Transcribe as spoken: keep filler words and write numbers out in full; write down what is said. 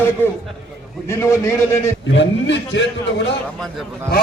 నిలువ నీడలేని ఇవన్నీ చేస్తుంటే కూడా.